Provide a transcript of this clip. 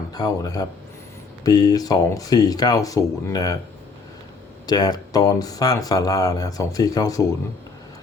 เท่านะครับ ปี 2490 นะฮะ แจกตอนสร้างศาลานะฮะ2490